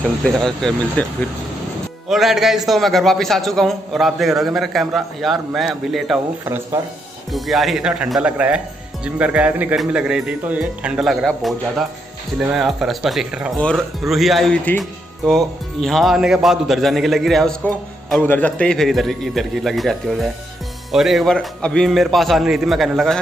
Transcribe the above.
चलते हैं यार, फिर मिलते हैं फिर। ऑलराइट गाइस, तो मैं घर वापस आ चुका हूँ और आप देख रहे हो कि मेरा कैमरा, यार मैं अभी लेटा हूँ फर्श पर, क्योंकि यार ये इतना ठंडा लग रहा है, जिम करके आया इतनी गर्मी लग रही थी तो ये ठंडा लग रहा है बहुत ज़्यादा, इसलिए मैं यहाँ फर्श पर लेट रहा हूँ। और रूही आई हुई थी तो यहाँ आने के बाद उधर जाने की लगी रहा उसको, और उधर जाते ही फिर इधर की लगी रहती हो जाए। और एक बार अभी मेरे पास आने रही थी, मैं कहने लगा।